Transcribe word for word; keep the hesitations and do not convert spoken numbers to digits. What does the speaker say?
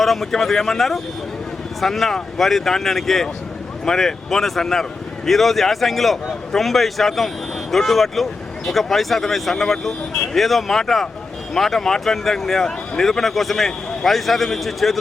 గౌరవ ముఖ్యమంత్రి ఏమన్నారు? సన్న వరి ధాన్యానికి మరి బోనస్ అన్నారు. ఈరోజు యాసంగిలో తొంభై శాతం దొడ్డు వడ్లు, ఒక పది శాతమే సన్న వడ్లు. ఏదో మాట మాట మాట్లాడిన నిరూపణ కోసమే పది శాతం ఇచ్చి చేతులు.